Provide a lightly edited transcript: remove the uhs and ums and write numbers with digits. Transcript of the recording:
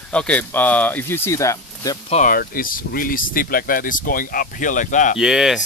Okay, if you see that, that part is really steep like that. It's going uphill like that. Yeah.